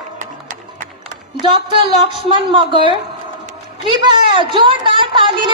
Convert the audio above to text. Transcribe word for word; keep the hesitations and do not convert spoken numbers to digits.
Doctor Lakshman मगर। कृपया जोरदार तालीले।